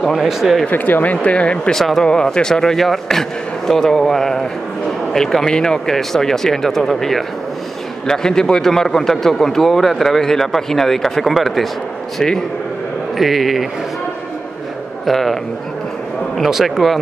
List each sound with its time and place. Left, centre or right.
0.2 s speech: centre
0.7 s speech: left
1.7 s a man's voice: centre
13.2 s speech: centre
15.0 s speech: centre
16.4 s speech: centre